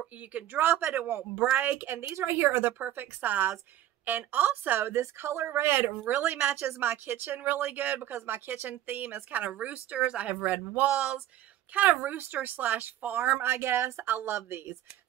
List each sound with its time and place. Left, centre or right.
0.3 s a woman's voice: right
13.4 s a woman's voice: right